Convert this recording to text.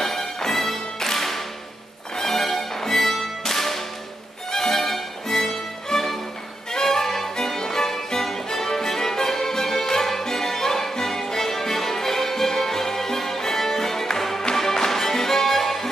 (no speech)